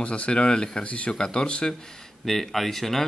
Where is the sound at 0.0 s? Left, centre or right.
Left.